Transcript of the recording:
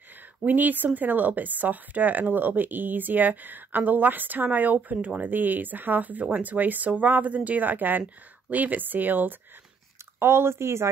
We need something a little bit softer and a little bit easier. And the last time I opened one of these, half of it went to waste. So rather than do that again, leave it sealed. All of these